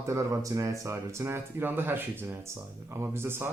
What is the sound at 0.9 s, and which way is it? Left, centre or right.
Speech, right.